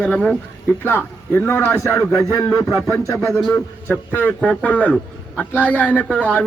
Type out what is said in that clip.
ఇట్లా ఎన్నో రాశాడు. గజల్లు, ప్రపంచ బదులు, చెప్తే కోకొల్లలు. అట్లాగే ఆయనకు ఆ